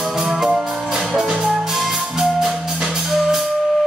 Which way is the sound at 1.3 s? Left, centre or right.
Centre.